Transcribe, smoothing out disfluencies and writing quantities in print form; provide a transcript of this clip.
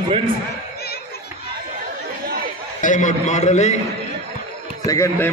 Friends, time out Madrali, second time.